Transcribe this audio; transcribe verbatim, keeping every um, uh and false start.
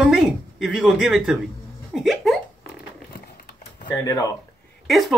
Me if you gonna give it to me. Turn that off. It's for.